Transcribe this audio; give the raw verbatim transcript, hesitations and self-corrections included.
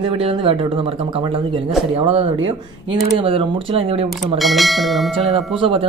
இந்த வீடியோலேருந்து வேறு டவுட் மறக்காம கமெண்ட்ல வந்து கேளுங்க. சரி, அவ்வளோதான் இந்த வீடியோ. இந்த வீடியோ நம்ம இதில் முடிச்சலாம். இந்த வீடியோ பிடிச்சா மறக்காம லைக் பண்ணுங்க. நம்ம சேனல் ஏதாவது புதுசாக பார்த்தீங்கன்னா.